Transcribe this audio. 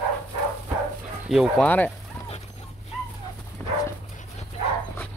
Yêu quá đấy.